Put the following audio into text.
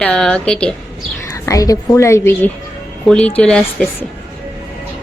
কেটে। আর এটা ফুল আসবে, যে কলি চলে আসতেছে।